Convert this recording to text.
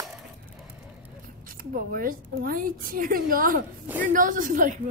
But why are you tearing up? Your nose is like.